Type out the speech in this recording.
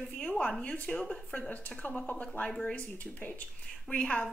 View on YouTube for the Tacoma Public Library's YouTube page. We have